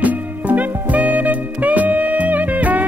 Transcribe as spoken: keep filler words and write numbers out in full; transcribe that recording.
(no speech)